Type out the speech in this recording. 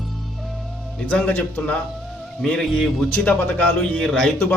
నిజంగా చెప్తున్నా, మీరు ఈ ఉచిత పథకాలు, ఈ రైతు